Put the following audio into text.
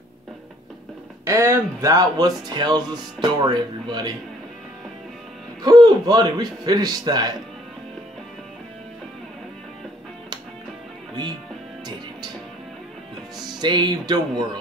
And that was Tails' story, everybody. Whew, buddy, we finished that. We did it. We saved the world.